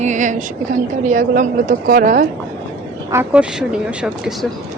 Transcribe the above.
এখানকার ইয়াগুলো মূলত করা আকর্ষণীয় সব কিছু।